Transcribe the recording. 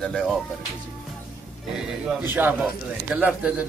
Delle opere così. E diciamo che l'arte del